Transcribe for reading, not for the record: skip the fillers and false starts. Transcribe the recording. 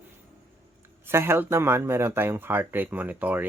Sa health naman, meron tayong heart rate monitoring.